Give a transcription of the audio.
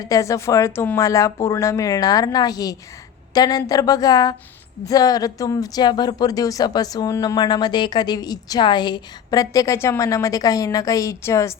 त्याचं फळ तुम्हाला पूर्ण मिळणार नाही. त्यानंतर बघा, जर तुमच्या भरपूर दिवसापासून मनामध्ये एखादी इच्छा आहे, प्रत्येकाच्या मनामध्ये काही ना काही इच्छा असते.